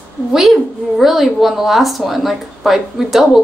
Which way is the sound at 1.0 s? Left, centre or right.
Centre.